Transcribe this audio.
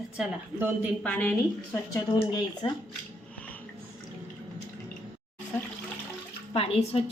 चला, 2-3 पाण्याने स्वच्छ धुवून घ्यायचं. असं पाणी स्वच्छ.